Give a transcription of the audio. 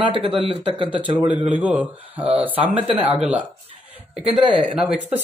ಕರ್ನಾಟಕದಲ್ಲಿರ್ತಕ್ಕಂಥ ಚಳವಳಿಗಳಿಗೂ ಸಾಮ್ಯತೆನೇ ಆಗಲ್ಲ. ಯಾಕೆಂದ್ರೆ ನಾವು ಎಕ್ಸ್ಪ್ರೆಸ್.